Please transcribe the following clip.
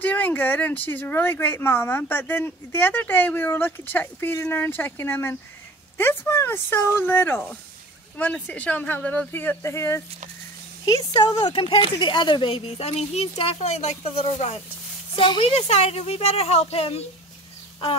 Doing good, and she's a really great mama. But then the other day we were looking, feeding her and checking them, and this one was so little. You want to show him how little he is? He's so little compared to the other babies. I mean, he's definitely like the little runt. So we decided we better help him.